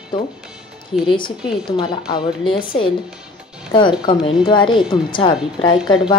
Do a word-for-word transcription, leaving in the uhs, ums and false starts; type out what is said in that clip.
तो ही रेसिपी तुम्हाला आवडली असेल तर कमेंटद्वारे तुमचा अभिप्राय कळवा.